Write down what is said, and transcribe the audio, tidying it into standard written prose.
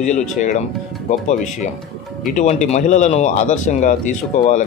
పూజలు చేయడం గొప్ప విషయం. ఇటువంటి మహిళలను ఆదర్శంగా తీసుకోవాలని.